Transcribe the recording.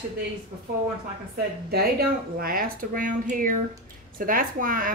To these before, and like I said, they don't last around here. So that's why I